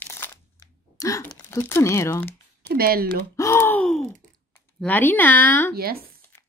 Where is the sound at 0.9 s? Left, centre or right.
Left.